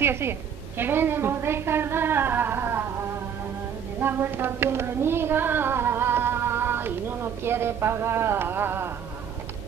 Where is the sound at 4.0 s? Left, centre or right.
Right.